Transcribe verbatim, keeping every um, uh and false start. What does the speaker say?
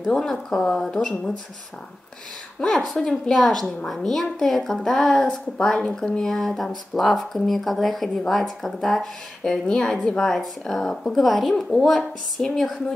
Ребенок должен мыться сам. Мы обсудим пляжные моменты, когда с купальниками, там, с плавками, когда их одевать, когда не одевать. Поговорим о семьях.